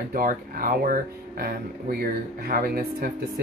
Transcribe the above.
A dark hour where you're having this tough decision.